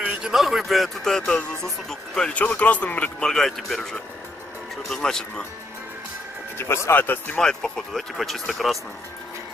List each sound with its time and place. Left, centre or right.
0.0 s speech: centre
2.3 s speech: left
3.2 s speech: centre
6.6 s speech: left
7.3 s speech: centre